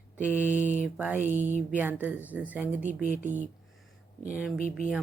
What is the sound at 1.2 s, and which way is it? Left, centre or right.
Speech, right.